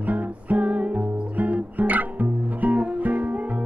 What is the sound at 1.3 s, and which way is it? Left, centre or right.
Music, right.